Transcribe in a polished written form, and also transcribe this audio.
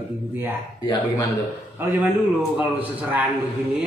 Gitu ya. Iya, bagaimana tuh? Kalau zaman dulu, kalau seserahan begini.